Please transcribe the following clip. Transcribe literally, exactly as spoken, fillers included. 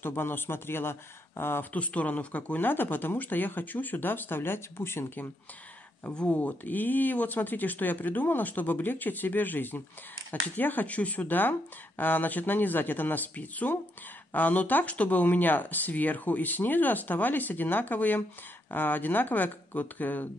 Чтобы оно смотрело в ту сторону, в какую надо, потому что я хочу сюда вставлять бусинки. Вот. И вот смотрите, что я придумала, чтобы облегчить себе жизнь. Значит, я хочу сюда, значит, нанизать это на спицу, но так, чтобы у меня сверху и снизу оставались одинаковые, одинаковая вот,